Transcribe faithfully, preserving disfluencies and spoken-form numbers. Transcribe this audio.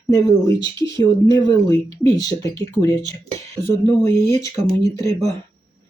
Невеличких і одне велике, більше таке куряче. З одного яєчка мені треба.